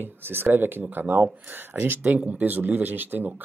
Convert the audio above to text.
Se inscreve aqui no canal. A gente tem com peso livre, a gente tem no